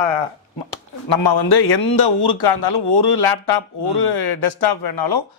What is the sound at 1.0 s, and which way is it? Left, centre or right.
A man's voice, left.